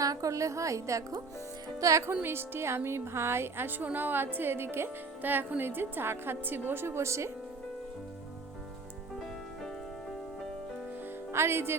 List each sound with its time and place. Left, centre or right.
0.3 s a woman's voice: right
2.2 s a woman's voice: right
5.2 s a woman's voice: right
11.3 s speech: right